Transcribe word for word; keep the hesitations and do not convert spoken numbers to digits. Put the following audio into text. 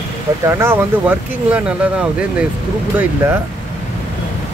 But ஆனால் வந்து ஒர்க்கிங்லாம் நல்லா தான் ஆகுது. இந்த ஸ்க்ரூ கூட இல்லை.